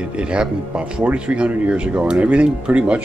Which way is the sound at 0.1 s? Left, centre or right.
Right.